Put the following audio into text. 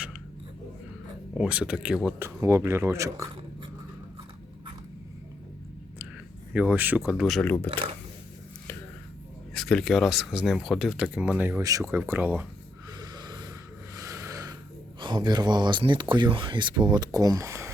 Ось отакий от воблерочок. Його щука дуже любить. Скільки раз з ним ходив, так і мене його щука й вкрала. Обірвала з ниткою і з поводком.